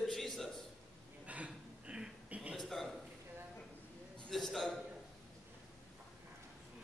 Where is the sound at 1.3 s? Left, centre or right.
Centre.